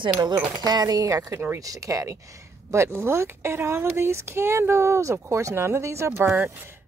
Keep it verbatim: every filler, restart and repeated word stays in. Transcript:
In a little caddy. I couldn't reach the caddy. But look at all of these candles. Of course, none of these are burnt.